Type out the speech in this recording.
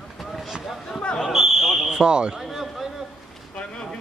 Faul.